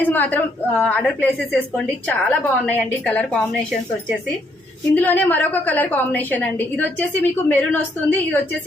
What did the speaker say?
మాత్రం order places చేసుకోండి, చాలా బాగున్నాయండి కలర్ కాంబినేషన్స్ వచ్చేసి. ఇందులోనే మరొక కలర్ కాంబినేషన్ అండి. ఇది వచ్చేసి మీకు మెరూన్ వస్తుంది. ఇది వచ్చేసి.